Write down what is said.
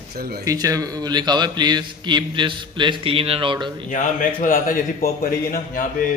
चल भाई। पीछे लिखा हुआ है please keep this place clean and order. यहाँ मैक्स बताता है जैसी पॉप करेगी ना यहाँ पे।